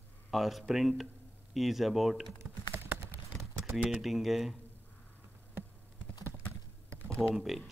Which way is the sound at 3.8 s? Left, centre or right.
Centre.